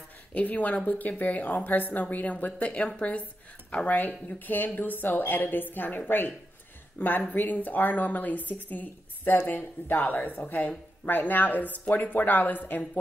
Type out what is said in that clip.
If you want to book your very own personal reading with the Empress, all right, you can do so at a discounted rate. My readings are normally $67, okay? Right now it's $44.40.